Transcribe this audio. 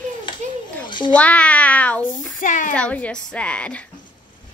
Wow. Sad. That was just sad.